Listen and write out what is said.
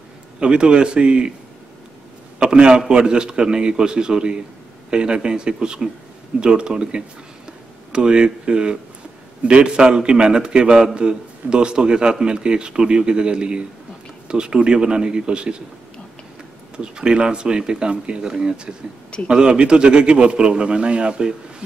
अभी तो वैसे ही अपने आप को एडजस्ट करने की कोशिश हो रही है, कहीं ना कहीं से कुछ जोड़ तोड़ के। तो एक 1.5 साल की मेहनत के बाद दोस्तों के साथ मिलके एक स्टूडियो की जगह ली है, तो स्टूडियो बनाने की कोशिश है। तो फ्रीलांस वहीं पे काम किया करेंगे अच्छे से। मतलब अभी तो जगह की बहुत प्रॉब्लम है ना यहाँ पे।